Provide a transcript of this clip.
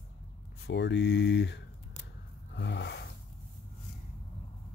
40.